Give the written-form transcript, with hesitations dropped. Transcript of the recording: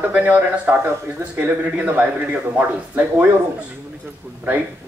Entrepreneur and a startup is the scalability and the viability of the model, like OYO Rooms, right?